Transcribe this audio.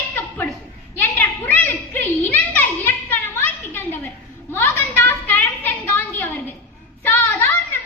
என்ற குரலுக்கு இணங்க இலக்கணமாய் திகழ்ந்தவர் மோகன்தாஸ் கரம்சந்த் காந்தி அவர்கள். சாதாரண.